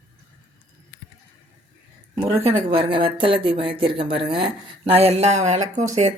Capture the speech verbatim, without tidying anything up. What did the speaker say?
முருகனுக்கு பாருங்கள், வெத்தலை தீபம் ஏற்றிருக்கேன் பாருங்கள். நான் எல்லா விளக்கும் சேர்த்து.